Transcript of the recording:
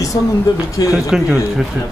있었는데 그렇게.